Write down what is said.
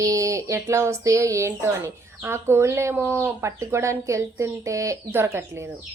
ఎట్లా వస్తాయో ఏంటో అని. ఆ కోళ్ళేమో పట్టుకోవడానికి వెళ్తుంటే దొరకట్లేదు.